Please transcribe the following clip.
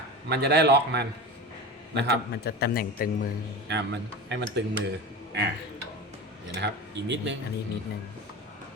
มันจะได้ล็อกมันนะครับ มันจะตำแหน่งตึงมือ มันให้มันตึงมือ เดี๋ยวนะครับ อีกนิดนึง อันนี้นิดนึง